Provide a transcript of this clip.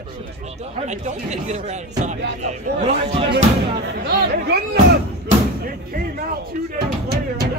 I don't think they were at a soccer game. Good enough. It came out 2 days later.